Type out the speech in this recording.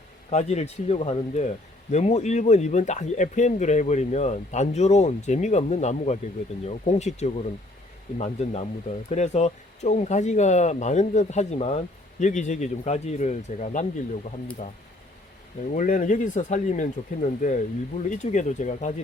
가지를 치려고 하는데 너무 1번, 2번 딱 FM대로 해버리면 단조로운 재미가 없는 나무가 되거든요. 공식적으로 만든 나무들. 그래서 조금 가지가 많은 듯 하지만 여기저기 좀 가지를 제가 남기려고 합니다. 원래는 여기서 살리면 좋겠는데 일부러 이쪽에도 제가 가지.